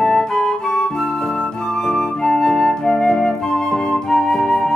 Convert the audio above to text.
(no speech)